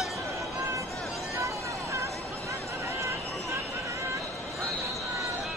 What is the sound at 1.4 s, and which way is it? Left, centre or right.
Vehicle, right.